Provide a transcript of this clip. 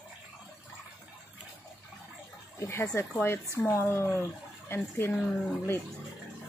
It has a quite small and thin lip.